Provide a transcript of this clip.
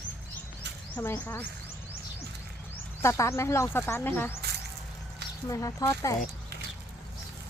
ทำไมคะ สตาร์ทไหมลองสตาร์ทไหมคะทำไมคะท่อแตก